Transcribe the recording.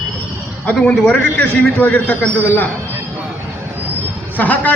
ಅದು ಒಂದು ವರ್ಗಕ್ಕೆ ಸೀಮಿತವಾಗಿರ್ತಕ್ಕಂಥದ್ದಲ್ಲ. ಸಹಕಾರ.